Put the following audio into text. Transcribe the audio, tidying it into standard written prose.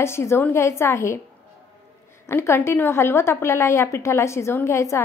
शिजवून घ्यायचं आहे आणि कंटिन्यू हलवत आपल्याला या पिठाला शिजवून घ्यायचं आहे.